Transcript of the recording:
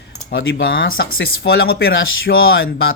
O, di ba? Successful ang operasyon.